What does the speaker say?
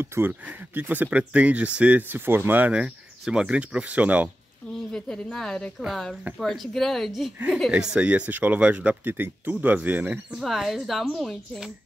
Futuro. O que que você pretende ser, se formar, né? Ser uma grande profissional? Em veterinária, claro. Porte grande. É isso aí, essa escola vai ajudar porque tem tudo a ver, né? Vai ajudar muito, hein?